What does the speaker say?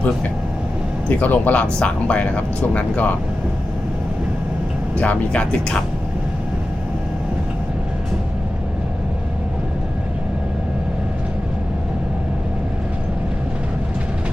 พฤกษ์เนี่ย ที่เขาลงพระราม3ไปนะครับ ช่วงนั้นก็ จะมีการติดขัด